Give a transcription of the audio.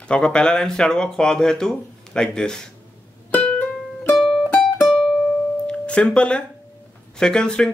तो आपका पहला लाइन स्टार्ट होगा ख्वाब है तू, like this. Simple है। Second string.